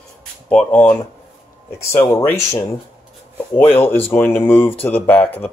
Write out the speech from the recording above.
But on acceleration, the oil is going to move to the back of the